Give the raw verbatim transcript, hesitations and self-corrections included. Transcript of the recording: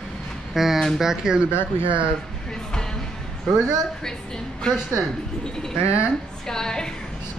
And back here in the back we have Kristen. Who is it? Kristen. Kristen. And? Sky.